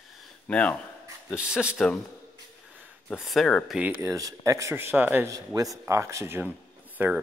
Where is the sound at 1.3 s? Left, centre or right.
Centre.